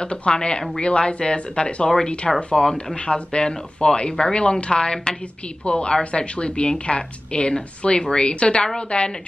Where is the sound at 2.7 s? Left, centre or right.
Left.